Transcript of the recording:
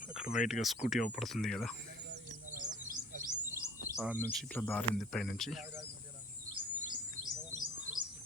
అక్కడ వైట్గా స్కూటీ అవపడుతుంది కదా, ఆ నుంచి ఇట్లా దారింది పైనుంచి.